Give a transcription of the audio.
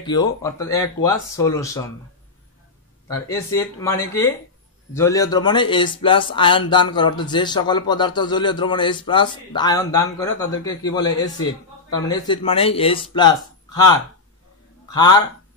অর্থাৎ aqueous solution. তার acid মানে কি? জলীয় দ্রবণে H+ ion দান করে, অর্থাৎ যে সকল পদার্থ জলীয় দ্রবণে H+ ion দান করে তাদেরকে কি বলে? অ্যাসিড। তার মানে অ্যাসিড মানে H+, ক্ষার। ক্ষার।